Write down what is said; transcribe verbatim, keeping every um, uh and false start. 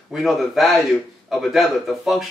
We know the value of a deadlift, the functional.